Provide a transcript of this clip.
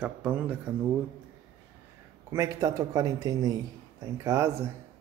Capão da Canoa. Como é que tá a tua quarentena aí? Tá em casa?